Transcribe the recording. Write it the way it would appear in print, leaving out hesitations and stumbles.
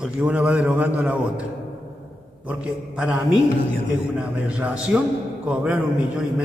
Porque una va derogando a la otra. Porque para mí es una aberración cobrar 1,5 millones.